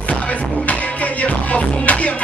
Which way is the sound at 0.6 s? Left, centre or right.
Left.